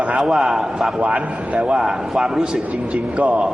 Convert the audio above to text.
หาว่าปากหวาน แต่ว่าความรู้สึกจริง ๆ ก็